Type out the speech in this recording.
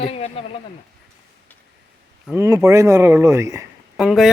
അങ്ങ് പുഴയെന്ന് പറഞ്ഞ വെള്ളമായിരിക്കും.